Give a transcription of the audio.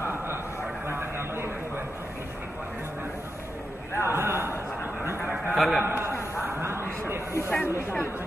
చాలే.